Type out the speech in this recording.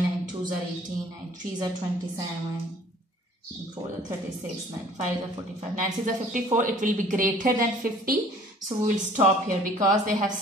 9 2s are 18, 9 3s are 27, 9 4 are 36, 9 5 are 45, 9 6 are 54. It will be greater than 50. So we will stop here because they have